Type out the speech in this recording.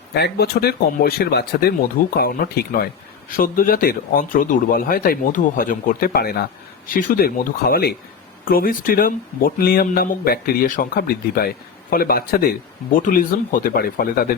1 বছরের কম বয়সের বাচ্চাদের মধু খাওয়ানো ঠিক নয়। সদ্যজাতের অন্ত্র দুর্বল হয়, তাই মধু হজম করতে পারে না। শিশুদের মধু খাওয়ালে ক্লোভিস্টিরাম বোটুলিনাম নামক ব্যাকটেরিয়ার সংখ্যা বৃদ্ধি পায়, ফলে বাচ্চাদের বোটুলিজম হতে পারে, ফলে তাদের।